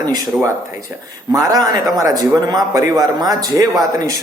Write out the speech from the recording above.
શરૂઆત થાય છે. મારા અને તમારા જીવનમાં, પરિવારમાં જે વાતની